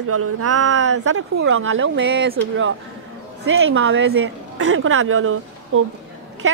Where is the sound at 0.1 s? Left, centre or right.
Right.